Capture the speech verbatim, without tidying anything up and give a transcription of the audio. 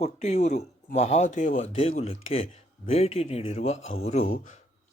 ಕೊಟ್ಟಿಯೂರು ಮಹಾದೇವ ದೇಗುಲಕ್ಕೆ ಭೇಟಿ ನೀಡಿರುವ ಅವರು.